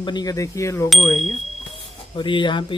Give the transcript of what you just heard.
Company का देखिए लोगो है ये, और ये यहाँ पे।